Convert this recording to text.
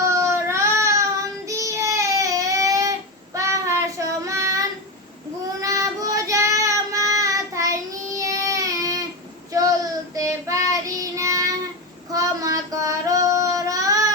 রহম দিয়ে। পাহাড় সমান গুনাহ বোঝা মাথায় নিয়ে চলতে পারি না, ক্ষমা করো।